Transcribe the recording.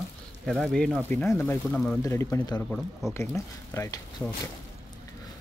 எதாவது வேணும் அப்படின்னா இந்த மாதிரி கூட நம்ம வந்து ரெடி பண்ணி தரப்படும். ஓகேங்களா? Right. So okay.